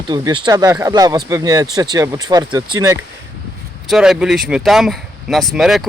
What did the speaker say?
Tu w Bieszczadach, a dla Was pewnie trzeci albo czwarty odcinek. Wczoraj byliśmy tam, na Smereku.